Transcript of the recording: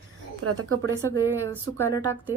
तर आता कपडे सगळे सुकायला टाकते.